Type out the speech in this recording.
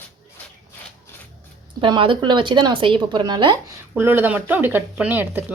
இப்போ நம்ம அதுக்குள்ளே வச்சு தான் நம்ம செய்ய போகிறனால உள்ளுள்ளதை மட்டும் அப்படி கட் பண்ணி எடுத்துக்கலாம்.